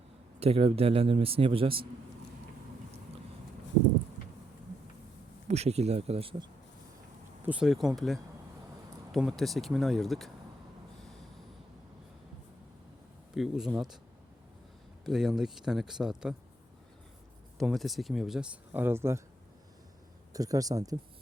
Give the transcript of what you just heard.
Tekrar bir değerlendirmesini yapacağız. Bu şekilde arkadaşlar. Bu sırayı komple domates ekimine ayırdık. Bir uzun at. Bir de yanındaki iki tane kısa hatta domates ekimi yapacağız. Aralıklar 40'ar santim.